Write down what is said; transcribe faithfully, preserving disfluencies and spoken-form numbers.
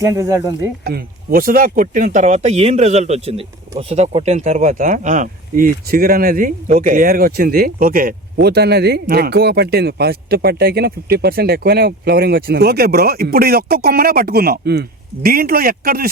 Excellent result ఉంది. వసుధ కొట్టిన తర్వాత ఏం రిజల్ట్ వచ్చింది? వసుధ కొట్టిన తర్వాత ఆ, ఈ చిగురు అనేది ఓకే. క్లియర్ గా వచ్చింది. ఓకే. పూత అనేది ఎక్కువ పట్టింది. ఫస్ట్ పట్టాకిన ఫిఫ్టీ పర్సెంట్ ఎక్కువనే ఫ్లవరింగ్ వచ్చింది. ఓకే బ్రో, ఇప్పుడు ఇది ఒక్క కొమ్మనే పట్టుకుందాం. ఉమ్. దీంట్లో ఎక్కడ చూసినా.